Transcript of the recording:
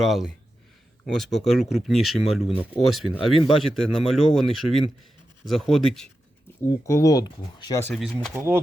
Ось покажу крупніший малюнок. Ось він. А він, бачите, намальований, що він заходить у колодку. Зараз я візьму колодку.